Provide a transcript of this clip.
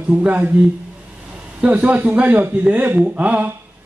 Wachungaji sio wachungaji wa kidhehebu.